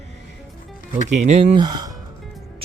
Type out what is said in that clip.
여기는.